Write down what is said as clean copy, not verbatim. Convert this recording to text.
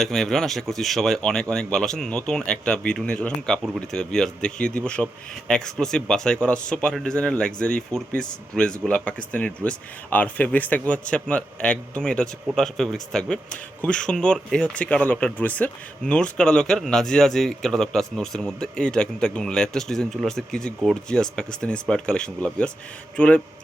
আলাইকুম এভরিওয়ান, আশা করছি সবাই অনেক অনেক ভালো আছেন। নতুন একটা ভিডিও নিয়ে চলে আসলাম কাপড় বিডি থেকে। ভিউয়ার্স, দেখিয়ে দিব সব এক্সক্লুসিভ বাছাই করা সুপার ডিজাইনের luxury four piece ড্রেসগুলো, পাকিস্তানি ড্রেস। আর ফেব্রিক্স থাকবে হচ্ছে আপনার একদমই, এটা হচ্ছে কোটা ফেব্রিক্স থাকবে, খুবই সুন্দর। এই হচ্ছে ক্যাটালগটা ড্রেসের, নোটস ক্যাটালগের নাজিয়া যে ক্যাটালগটা আছে নোটসের মধ্যে, এইটা কিন্তু একদম লেটেস্ট ডিজাইন চলে আসছে। কি যে গর্জিয়াস পাকিস্তানি ইন্সপায়ার্ড কালেকশনগুলো ভিউয়ার্স চলে।